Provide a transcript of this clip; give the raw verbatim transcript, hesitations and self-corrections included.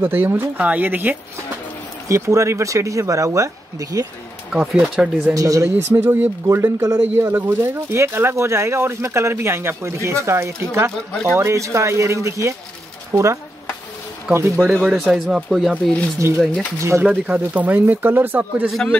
बताइए मुझे। हाँ ये देखिए, ये पूरा रिवर सेटी से भरा हुआ है, देखिए काफी अच्छा डिजाइन लग रहा है। इसमें जो ये गोल्डन कलर है ये अलग हो जाएगा, ये एक अलग हो जाएगा और इसमें कलर भी आएंगे आपको। देखिए इसका ये टीका और इसका ये रिंग देखिए पूरा काफी बड़े बड़े साइज में आपको यहाँ पे इयरिंग्स मिल जाएंगे। अगला दिखा देता हूँ मैं, इनमें कलर्स आपको जैसे कि।